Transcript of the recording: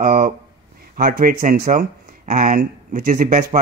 heart rate sensor, and which is the best part.